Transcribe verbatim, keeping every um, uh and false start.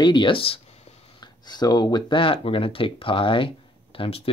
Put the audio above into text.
Radius. So with that, we're going to take pi times